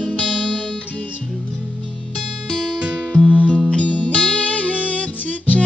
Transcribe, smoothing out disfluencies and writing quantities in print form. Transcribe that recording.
My heart is blue. I don't need to.